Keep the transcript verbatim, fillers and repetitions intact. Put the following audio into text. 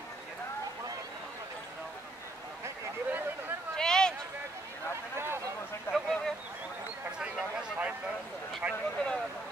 Change.